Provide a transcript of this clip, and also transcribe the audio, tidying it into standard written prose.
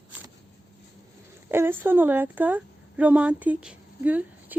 Evet, son olarak da romantik gül.